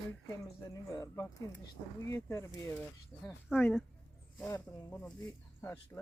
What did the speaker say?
Ülkemizde ne var? Bakın işte bu yeter bir eve işte. Heh. Aynen. Vardın bunu bir haşla.